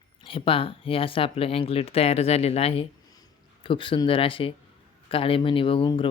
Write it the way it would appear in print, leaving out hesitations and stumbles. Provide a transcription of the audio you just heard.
हे पहा, हे असं आपलं अँकलेट तयार झालेलं आहे. खूप सुंदर असे काळे मणी व घुंगरू.